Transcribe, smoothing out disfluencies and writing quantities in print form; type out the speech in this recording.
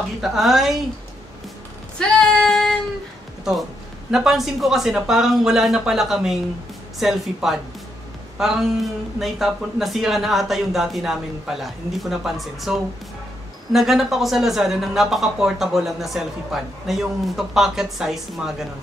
Kita ay Ten! Ito. Napansin ko kasi na parang wala na pala kaming selfie pod. Parang naitapon, nasira na ata yung dati namin pala. Hindi ko napansin. So, naghanap ako sa Lazada ng napaka-portable lang na selfie pod. Na yung to pocket size, mga ganun.